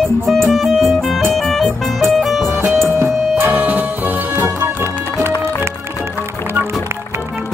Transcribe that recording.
(no speech)